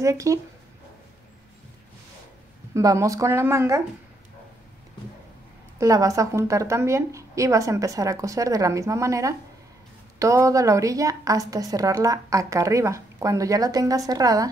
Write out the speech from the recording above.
De aquí vamos con la manga, la vas a juntar también y vas a empezar a coser de la misma manera toda la orilla hasta cerrarla acá arriba. Cuando ya la tengas cerrada,